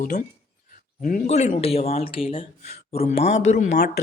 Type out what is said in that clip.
போதும், உங்களினுடைய வாழ்க்கையில் ஒரு மாபெரும் மாற்ற.